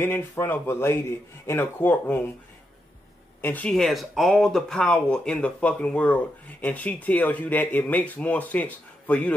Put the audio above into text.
Been in front of a lady in a courtroom and she has all the power in the fucking world, and she tells you that it makes more sense for you to